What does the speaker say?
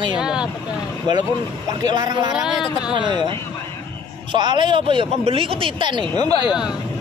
Ya, Mbak. Betul. Walaupun pakai larang-larangnya tetep ngono ya. Soalnya ya apa ya, pembeli ku titen nih, ya Mbak ya.